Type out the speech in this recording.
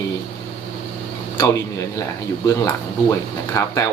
เกาหลีเหนือนี่แหละอยู่เบื้องหลังด้วยนะครับแต่